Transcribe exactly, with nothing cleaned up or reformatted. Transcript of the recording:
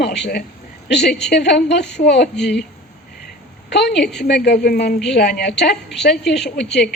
Może życie wam osłodzi. Koniec mego wymądrzania. Czas przecież ucieka.